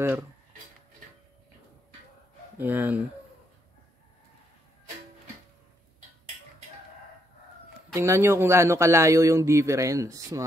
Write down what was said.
Ayan. Tingnan nyo kung gaano kalayo yung difference, mga